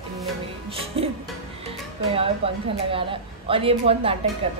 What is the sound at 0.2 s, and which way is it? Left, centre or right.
Music, right.